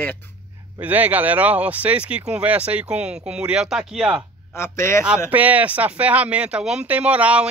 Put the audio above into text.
Pois é, galera, ó, vocês que conversam aí com o Muriel, tá aqui, ó. A peça. A peça, a ferramenta. O homem tem moral, hein?